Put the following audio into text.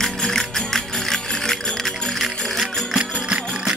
(no speech)